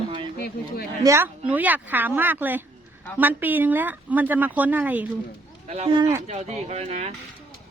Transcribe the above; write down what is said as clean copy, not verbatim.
นี่ผู้ช่วย เดี๋ยวหนูอยากถามมากเลย มันปีนึงแล้ว มันจะมาค้นอะไรอีกลุง แต่เราถามเจ้าที่เขาเลยนะ